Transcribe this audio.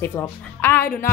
Vlog. I do not.